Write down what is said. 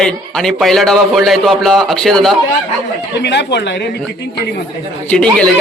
आणि पहिला डबा फोडलाय तो आपला अक्षय दादा. मी नाही फोडलाय रे, मी चिटिंग केली म्हणते. चिटिंग केले.